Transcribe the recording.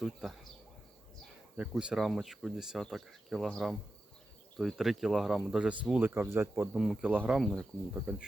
Тут та якусь рамочку десяток кілограм, то й 3 кілограми. Даже з вулика взяти по одному кілограму, якому-то.